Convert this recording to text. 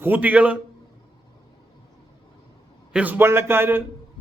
ഹൂത്തികള്, ഹിസ്ബുള്ളക്കാര്,